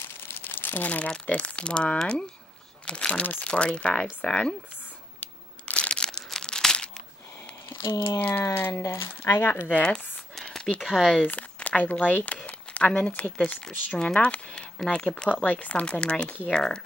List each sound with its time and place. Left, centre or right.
0.0 s crumpling: left
0.8 s speech: left
5.7 s crumpling: left
7.7 s speech: left
8.5 s speech: left
8.8 s speech: left
9.7 s speech: left
9.9 s a sound: centre
10.8 s speech: centre
11.2 s speech: left
13.9 s speech: centre
15.4 s speech: left; by 16.8 s centre